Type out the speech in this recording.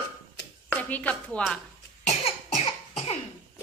ใส่พริกกับถั่ว